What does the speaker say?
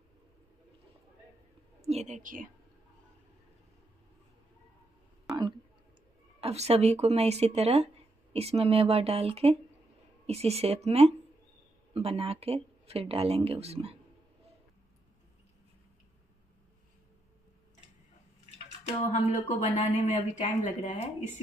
ये देखिए, अब सभी को मैं इसी तरह इसमें मेवा डाल के इसी शेप में बना के फिर डालेंगे उसमें। तो हम लोग को बनाने में अभी टाइम लग रहा है, इसी।